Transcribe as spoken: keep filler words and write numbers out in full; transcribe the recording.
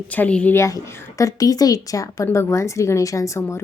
इच्छा लिहिलेली आहे, तर तीच इच्छा आपण भगवान श्री गणेशांसमोर.